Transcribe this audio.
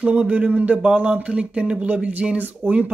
Açıklama bölümünde bağlantı linklerini bulabileceğiniz oyun